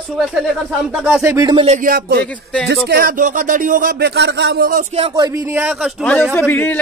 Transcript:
सुबह से लेकर शाम तक ऐसे भीड़ मिलेगी आपको। देख सकते हैं जिसके यहाँ धोखाधड़ी होगा, बेकार काम होगा, उसके यहाँ कोई भी नहीं आया कस्टमर। उसमें भीड़ नहीं।